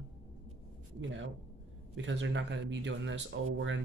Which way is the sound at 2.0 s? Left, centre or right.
Right.